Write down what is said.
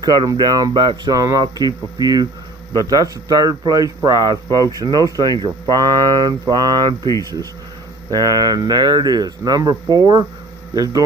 Cut them down back some. I'll keep a few. But that's the third place prize, folks. And those things are fine, fine pieces. And there it is. Number 4 is going.